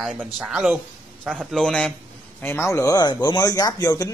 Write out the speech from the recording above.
Mình xả luôn, xả thịt luôn em. Này máu lửa rồi, bữa mới gáp vô tính.